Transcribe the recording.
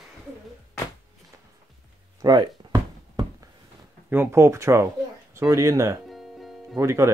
Right. You want Paw Patrol? Yeah. It's already in there. I've already got it.